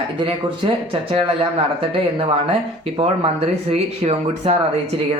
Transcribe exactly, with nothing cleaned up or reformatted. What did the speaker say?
ഇതിനെക്കുറിച്ച് ചർച്ചകളെല്ലാം നടത്തട്ടെ എന്നുമാണ് ഇപ്പോൾ മന്ത്രി ശ്രീ ശിവൻകുട്ടി സാർ അറിയിച്ചിരിക്കുന്നത്.